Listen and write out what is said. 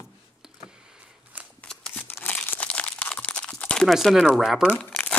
Can I send in a wrapper?